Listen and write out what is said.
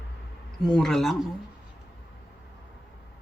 Mura lang, oh.